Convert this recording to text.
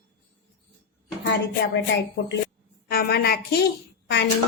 આ રીતે આપણે ટાઈટ પોટલી આમાં નાખી પાણીમાં.